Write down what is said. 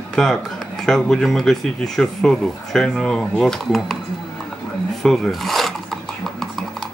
Так, сейчас будем мы гасить еще соду, чайную ложку соды.